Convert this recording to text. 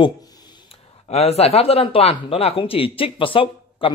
Giải pháp rất an toàn, đó là cũng chỉ trích và sốc.